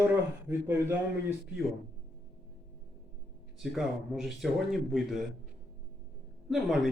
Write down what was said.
Вчора відповідав мені співом. Цікаво, може, сьогодні вийде нормальний.